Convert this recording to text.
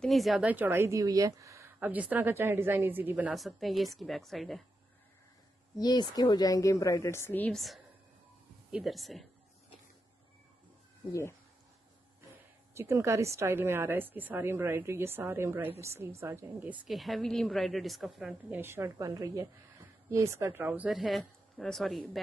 इतनी ज़्यादा चौड़ाई दी हुई है, आप जिस तरह का चाहे डिज़ाइन इजीली बना सकते हैं। ये इसकी बैक साइड है। ये इसके हो जाएंगे एम्ब्रॉयडर्ड स्लीव्स इधर से। ये चिकनकारी स्टाइल में आ रहा है इसकी सारी एम्ब्रॉयडरी। ये सारे एम्ब्रॉयडर्ड स्लीव्स आ जाएंगे इसके। हैवीली एम्ब्रॉयडर्ड इसका फ्रंट यानी शर्ट बन रही है। ये इसका ट्राउज़र है, सॉरी।